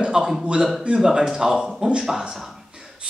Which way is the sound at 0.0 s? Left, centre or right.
Right.